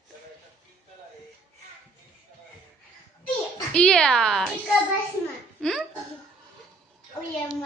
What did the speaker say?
या. बस ना. हम्म?